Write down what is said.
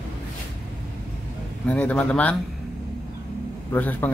Nah, ini teman-teman, proses.